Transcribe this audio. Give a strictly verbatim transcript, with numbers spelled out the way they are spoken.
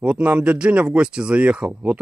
Вот нам дядя Женя в гости заехал. Вот.